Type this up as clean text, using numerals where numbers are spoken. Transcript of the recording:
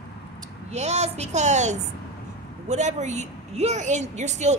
Yes, because whatever you're in, you're still